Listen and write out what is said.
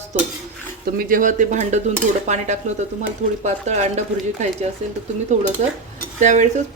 असतो. तर मी जेव्हा ते भांडं धुवून थोडं पाणी टाकलं होतं, तुम्हाला थोडी पातळ अंडा भुर्जी खायची असेल तर तुम्ही थोडंसं त्यावेळेसच.